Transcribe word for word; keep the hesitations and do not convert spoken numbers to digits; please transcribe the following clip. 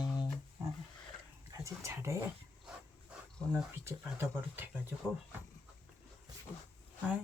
어, 가지 잘해. 오늘 빛을 받아버릇 해가지고. 아이.